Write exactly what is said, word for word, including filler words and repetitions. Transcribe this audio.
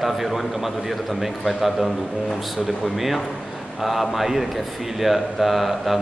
A Verônica Madureira também, que vai estar dando um seu depoimento. A Maíra, que é filha da, da